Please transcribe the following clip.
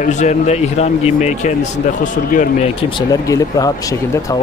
Üzerinde ihram giymeyi kendisinde kusur görmeyen kimseler gelip rahat bir şekilde tavaf.